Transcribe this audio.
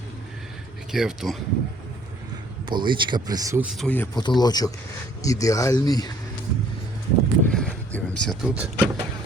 Яке авто? Поличка присутствує, потолочок ідеальний. Дивимося тут.